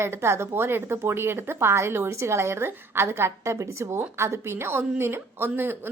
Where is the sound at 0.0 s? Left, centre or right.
Right.